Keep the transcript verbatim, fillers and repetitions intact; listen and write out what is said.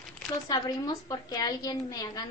Los abrimos porque alguien me ganó.